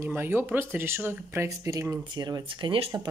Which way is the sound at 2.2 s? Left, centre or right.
Right.